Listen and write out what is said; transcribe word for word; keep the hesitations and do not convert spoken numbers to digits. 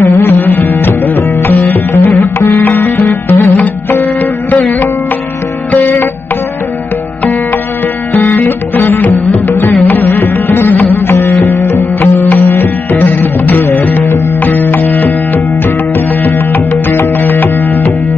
(no speech)